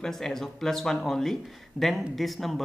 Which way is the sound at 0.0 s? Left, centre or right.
Centre.